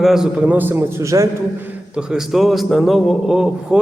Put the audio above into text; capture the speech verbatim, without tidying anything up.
Разу приносимо цю жертву, то Христос наново входить.